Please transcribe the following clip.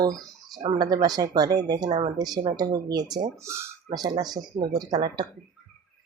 আমাদের বাসায় করে। দেখেন আমাদের সেমাইটা হয়ে গিয়েছে মাশাআল্লাহ, দুধের কালারটা খুব।